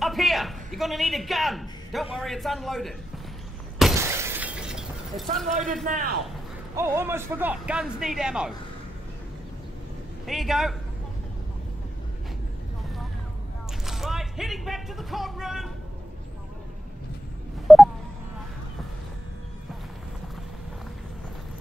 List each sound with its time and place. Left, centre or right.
0.0 s a man's voice: centre
3.7 s shatter: centre
5.9 s a man's voice: right
6.7 s a man's voice: centre
10.2 s a man's voice: centre
13.8 s speech: centre
17.7 s a sound: centre